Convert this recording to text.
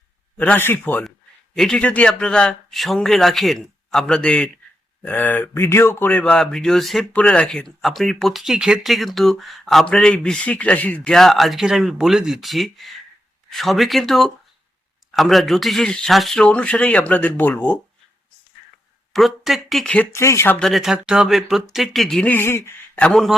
রাশিফল। এটি যদি আপনারা সঙ্গে রাখেন, আপনাদের ভিডিও করে বা ভিডিও সেভ করে রাখেন, আপনি প্রতিটি ক্ষেত্রে কিন্তু আপনার এই বৃশ্চিক রাশি যা আজকের আমি বলে দিচ্ছি সবই কিন্তু আমরা জ্যোতিষীর শাস্ত্র অনুসারেই আপনাদের বলবো। প্রত্যেকটি ক্ষেত্রেই সাবধানে থাকতে হবে, প্রত্যেকটি জিনিসই এমনভাবে।